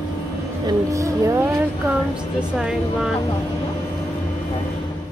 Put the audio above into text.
And here comes the side one.